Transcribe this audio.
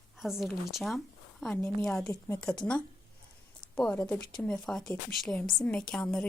Hazırlayacağım. Annemi yad etmek adına. Bu arada bütün vefat etmişlerimizin mekanları